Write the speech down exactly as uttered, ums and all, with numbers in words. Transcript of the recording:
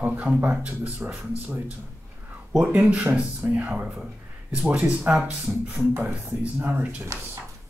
I'll come back to this reference later. What interests me, however, is what is absent from both these narratives.